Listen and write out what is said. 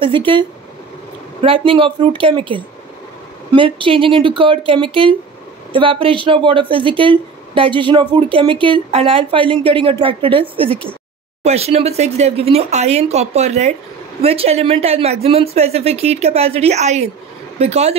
Physical. Ripening of fruit chemical. Milk changing into curd chemical. Evaporation of water physical. Digestion of food chemical. And iron filing getting attracted is physical. Question number 6, they have given you iron, copper, red. Which element has maximum specific heat capacity? Iron. Because